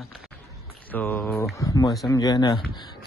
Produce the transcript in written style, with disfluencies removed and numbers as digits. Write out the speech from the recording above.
तो मौसम जो है ना।